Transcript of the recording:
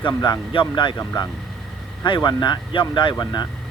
กำลังย่อมได้กำลัง ให้วรรณะย่อมได้วรรณะ